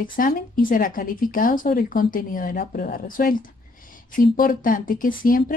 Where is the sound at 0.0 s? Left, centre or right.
Left.